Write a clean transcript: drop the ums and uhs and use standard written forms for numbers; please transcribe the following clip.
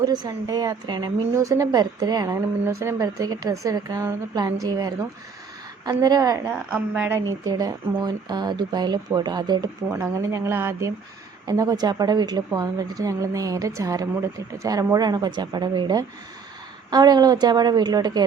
ഒരു സൺഡേ യാത്രയാണ്. മിന്നൂസിന്റെ ബർത്ത്ഡേ ആണ്. അങ്ങനെ മിന്നൂസിന്റെ ബർത്ത്ഡേക്ക് ഡ്രസ്സ് എടുക്കണമെന്ന് പ്ലാൻ ചെയ്യുമായിരുന്നു. അന്നേരമാണ് അമ്മയുടെ അനിയത്തിയുടെ മോൻ ദുബായിൽ പോയിട്ടോ ആദ്യമായിട്ട് പോകണം. അങ്ങനെ ഞങ്ങൾ ആദ്യം എന്നാൽ കൊച്ചാപ്പയുടെ വീട്ടിൽ പോകാമെന്ന് വെച്ചിട്ട് ഞങ്ങൾ നേരെ ചാരുംമൂട് എത്തിയിട്ട്, ചാരമൂടാണ് കൊച്ചാപ്പയുടെ വീട്. അവിടെ ഞങ്ങൾ കൊച്ചാപ്പയുടെ വീട്ടിലോട്ട് കയറി.